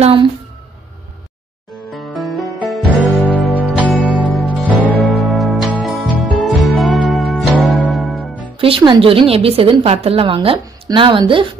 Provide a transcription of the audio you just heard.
Fish Manchurian எப்படி செய்யுதுன்னு பார்த்துடலாம் வாங்க. நான் வந்து